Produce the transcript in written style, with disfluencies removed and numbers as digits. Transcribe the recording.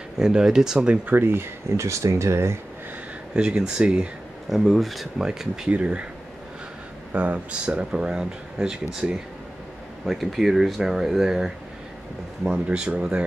And I did something pretty interesting today. As you can see, I moved my computer setup around. As you can see, my computer is now right there. The monitors are over there.